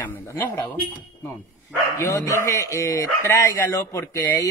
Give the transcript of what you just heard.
No es bravo. No. Yo dije, tráigalo porque ahí.